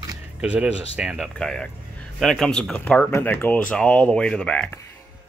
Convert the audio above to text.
because it is a stand-up kayak. Then it comes a compartment that goes all the way to the back.